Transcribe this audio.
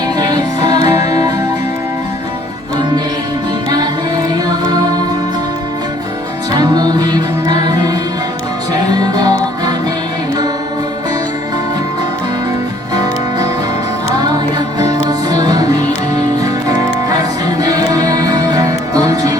내게서 꽃내음이 나네요. 잠 못 이룬 나를 채우고 가네요. 어여쁜 꽃송이 가슴에 꽃이.